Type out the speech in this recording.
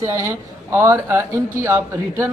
आए हैं और इनकी आप रिटर्न।